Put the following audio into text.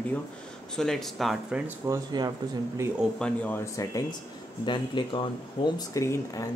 Video. So let's start, friends. First we have to simply open your settings, then click on home screen and